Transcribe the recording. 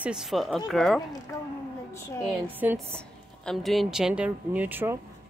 This is for a girl, and since I'm doing gender neutral,